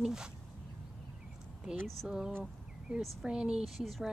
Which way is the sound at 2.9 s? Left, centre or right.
Centre.